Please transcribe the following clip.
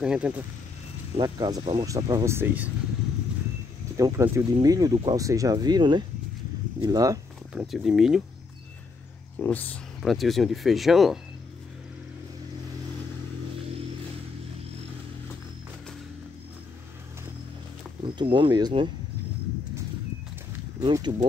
A gente entra na casa para mostrar para vocês. Aqui tem um plantio de milho, do qual vocês já viram, né? De lá, um plantio de milho. Aqui uns plantiozinho de feijão, ó. Muito bom mesmo, né? Muito bom.